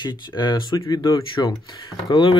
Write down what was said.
Суть відео в чому? Коли ви